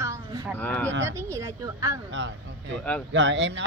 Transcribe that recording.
Dịch ra tiếng gì là chùa Ân. Rồi, ok. Chùa Ân. Rồi em nói.